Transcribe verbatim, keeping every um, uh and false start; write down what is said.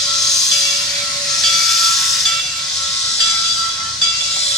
(no speech)